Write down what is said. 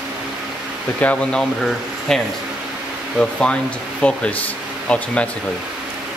The galvanometer hand will find focus automatically.